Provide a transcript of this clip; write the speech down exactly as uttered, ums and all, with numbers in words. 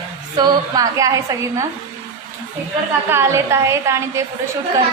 So मागे आहे सगळीना. शेखर काका आलेत आहेत आणि ते फोटोशूट.